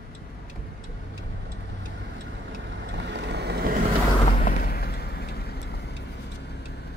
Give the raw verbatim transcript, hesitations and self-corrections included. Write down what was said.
(no speech)